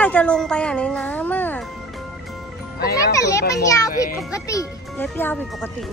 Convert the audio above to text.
จะลงไปอ่ะในน้ำอ่ะ คุณแม่แต่เล็บมันยาวผิดปกติ เล็บยาวผิดปกติ